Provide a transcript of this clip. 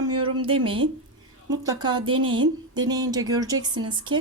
Demeyin. Mutlaka deneyin. Deneyince göreceksiniz ki.